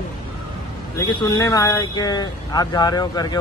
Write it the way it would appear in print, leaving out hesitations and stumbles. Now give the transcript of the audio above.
लेकिन सुनने में आया है कि आप जा रहे हो करके।